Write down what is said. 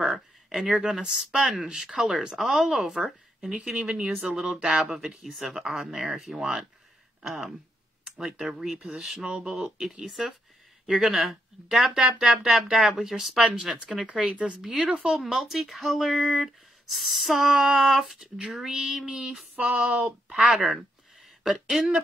And you're going to sponge colors all over, and you can even use a little dab of adhesive on there if you want, like the repositionable adhesive. You're going to dab, dab, dab, dab, dab with your sponge, and it's going to create this beautiful multicolored, soft, dreamy fall pattern. But in the